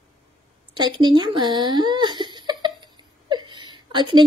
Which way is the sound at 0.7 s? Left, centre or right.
Centre.